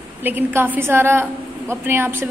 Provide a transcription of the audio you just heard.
लेकिन काफ़ी सारा अपने आप से।